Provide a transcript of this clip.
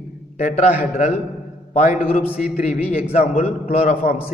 Tetrahedral, point group C3V, example chloroform.